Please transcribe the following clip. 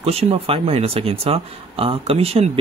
Question number 5 मा हेर्न सकिन्छ, कमिसन।